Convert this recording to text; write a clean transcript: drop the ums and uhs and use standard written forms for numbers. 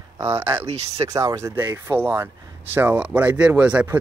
at least 6 hours a day, full on. So what I did was I put